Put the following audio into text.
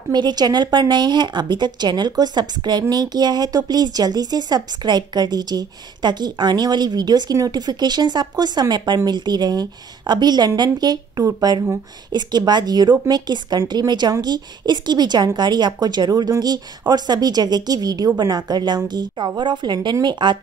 मेरे चैनल पर नए हैं, अभी तक चैनल को सब्सक्राइब नहीं किया है तो प्लीज़ जल्दी से सब्सक्राइब कर दीजिए ताकि आने वाली वीडियोस की नोटिफिकेशंस आपको समय पर मिलती रहें। अभी लंदन के टूर पर हूँ, इसके बाद यूरोप में किस कंट्री में जाऊंगी इसकी भी जानकारी आपको ज़रूर दूंगी और सभी जगह की वीडियो बनाकर लाऊंगी। टावर ऑफ लंदन में।